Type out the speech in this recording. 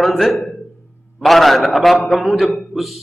से बाहर आया था। अब आपका मुंह जब उस